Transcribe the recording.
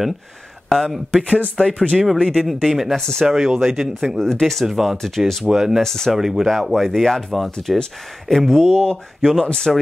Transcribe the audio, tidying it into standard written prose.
Because they presumably didn't deem it necessary, or they didn't think that the disadvantages were necessarily would outweigh the advantages. In war, you're not necessarily